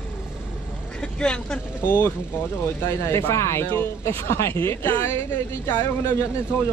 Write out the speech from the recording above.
Thôi không có rồi, tay này. Tay phải chứ, tay phải. Tay trái, tay trái không đeo nhẫn thì thôi rồi.